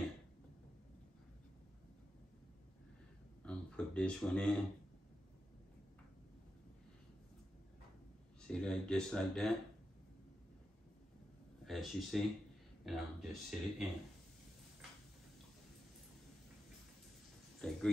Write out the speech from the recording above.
I'm gonna put this one in. See that, just like that, as you see, and I'm just sit it in. That green.